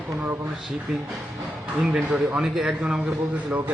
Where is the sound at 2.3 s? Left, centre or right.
Centre; by 3.7 s right.